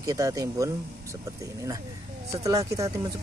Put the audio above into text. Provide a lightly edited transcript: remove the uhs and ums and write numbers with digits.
Kita timbun seperti ini. Nah, setelah kita timbun.